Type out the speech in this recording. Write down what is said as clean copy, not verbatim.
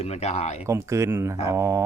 มันจะหาย กลมกลืนอ๋อ